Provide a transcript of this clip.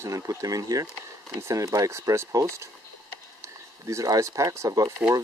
And then put them in here and send it by Xpresspost. These are ice packs. I've got 4 of